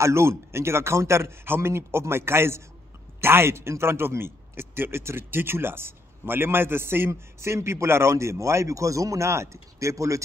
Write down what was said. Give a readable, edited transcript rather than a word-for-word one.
Alone. And ke ka counter how many of my guys died in front of me. It's ridiculous. Malema is the same people around him. Why? Because ho monate. The politicians.